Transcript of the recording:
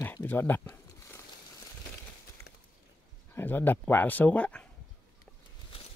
Này, bị gió đập. Gió đập quả xấu quá.